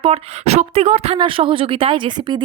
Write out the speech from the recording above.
পর শক্তিগড় থানার সহযোগিতায় জেসিবি।